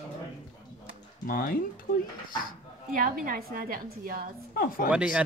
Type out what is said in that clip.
Mine, please? Yeah, I'll be nice and add it onto yours. Oh, thanks.